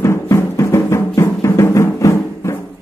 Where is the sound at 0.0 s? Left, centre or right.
Left.